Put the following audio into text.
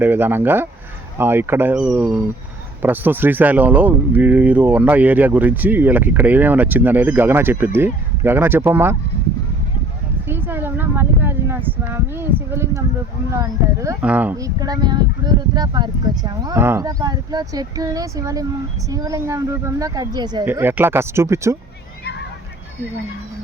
విధానంగా ఇక్కడ ప్రస్తుతం శ్రీశైలంలో వీరు ఉన్న ఏరియా గురించి వీళ్ళకి ఇక్కడ ఏమేమి నచ్చింది అనేది గగన చెప్పిద్ది. గగన చెప్పమ్మా. శ్రీశైలంలో మల్లికార్జున స్వామి శివలింగం రూపంలో అంటారు. ఇక్కడ మేము ఇప్పుడు రుద్ర పార్క్ వచ్చాము. రుద్ర పార్క్ లో చెట్లని శివలింగం రూపంలో కట్ చేశారు. ఎట్లా కష్ట చూపించు.